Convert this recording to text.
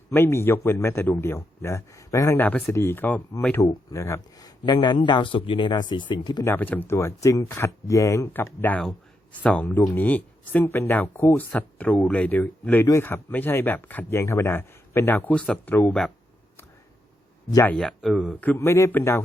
ไม่มียกเว้นแม้แต่ดวงเดียวนะแม้กระทั่งดาวพฤหัสบดีก็ไม่ถูกนะครับ ดังนั้นดาวศุกร์อยู่ในราศีสิงห์ที่เป็นดาวประจำตัว จึงขัดแย้งกับดาวสองดวงนี้ ซึ่งเป็นดาวคู่ศัตรูเลยด้วยครับ ไม่ใช่แบบขัดแย้งธรรมดา เป็นดาวคู่ศัตรูแบบ ใหญ่อะคือไม่ได้เป็นดาว